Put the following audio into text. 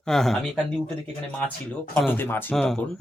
আমি এখান দিয়ে উঠে দেখি এখানে মা ছিল, ফটোতে মা ছিল তখন।